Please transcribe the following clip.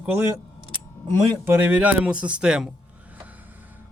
Коли ми перевіряємо систему.